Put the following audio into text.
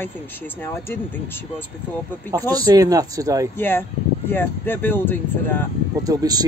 I think she is now. I didn't think she was before, but because... After seeing that today. Yeah, they're building for that. But they'll be